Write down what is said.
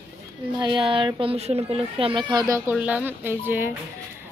ভাইয়ার প্রমোশন উপলক্ষে আমরা খাওয়া দাওয়া করলাম। এই যে।